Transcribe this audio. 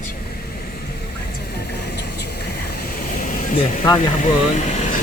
네, 다음에 한번.